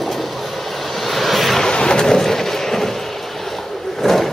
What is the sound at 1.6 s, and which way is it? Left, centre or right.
Vehicle, left.